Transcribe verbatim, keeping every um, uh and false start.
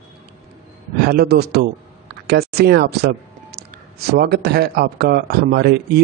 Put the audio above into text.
Hello दोस्तों, कैसे हैं आप सब। स्वागत है आपका हमारे।